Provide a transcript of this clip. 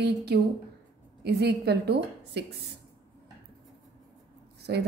3q is equal to 6. So ఇది.